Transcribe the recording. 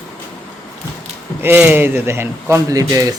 এই যে দেখেন কমপ্লিট হয়ে গেছে।